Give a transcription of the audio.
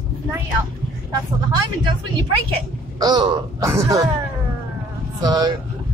Nail. That's what the hymen does when you break it. Oh. So.